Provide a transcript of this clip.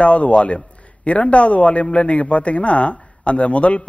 இரண்டாவது வால்யூம்ல நீங்க பார்த்தீங்கன்னா அந்த முதல்